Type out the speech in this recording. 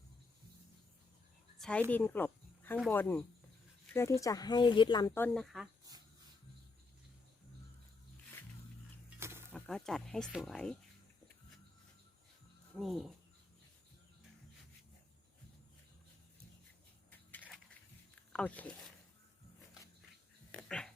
ใช้ดินกลบข้างบน เพื่อที่จะให้ยึดลำต้นนะคะ แล้วก็จัดให้สวย นี่ โอเค